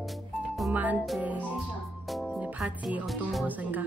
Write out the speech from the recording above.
엄마한테 내 바지 어떤 거 생각?